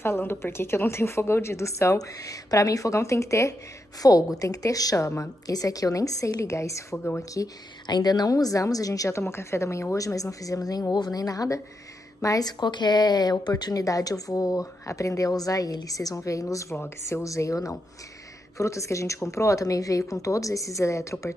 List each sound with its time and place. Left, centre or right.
0.0 s a woman's voice: left
2.0 s a woman's voice: left
4.0 s speech: left
5.5 s a woman's voice: left
8.1 s speech: left
9.3 s speech: left
13.3 s a woman's voice: left